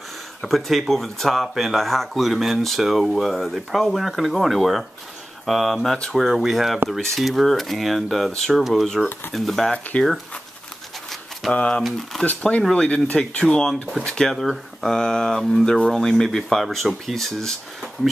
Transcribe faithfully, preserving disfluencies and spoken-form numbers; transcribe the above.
I put tape over the top and I hot glued them in, so uh, they probably aren't gonna go anywhere. Um, that's where we have the receiver, and uh, the servos are in the back here. Um, this plane really didn't take too long to put together. Um, there were only maybe five or so pieces. Let me